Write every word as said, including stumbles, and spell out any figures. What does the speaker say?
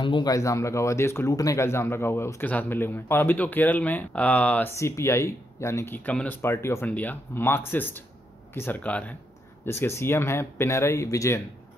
दंगों का इल्ज़ाम लगा हुआ है, देश को लूटने का इल्ज़ाम लगा हुआ है, उसके साथ मिले हुए हैं। और अभी तो केरल में C P I यानी कि Communist Party of India Marxist की सरकार है, जिसके सी एम हैं पिनरई विजयन।